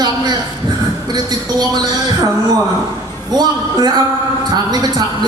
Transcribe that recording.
กันเนี่ยไม่ได้ติดตัวมาเลย ง่วง ง่วง แล้ว ฉากนี้เป็นฉาก